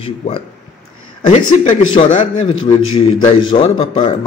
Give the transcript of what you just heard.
4. A gente sempre pega esse horário, né, Aventureiro, de 10 horas para